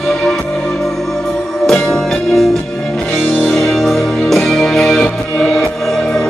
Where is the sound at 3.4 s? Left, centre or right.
Centre.